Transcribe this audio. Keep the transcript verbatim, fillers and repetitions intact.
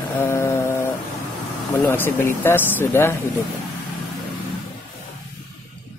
Eh, menu aksesibilitas sudah hidup.